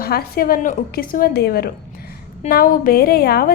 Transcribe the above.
ಹಾಸ್ಯವನ್ನು ಉಕ್ಕಿಸುವ ದೇವರು. ನಾವು ಬೇರೆ ಯಾವ.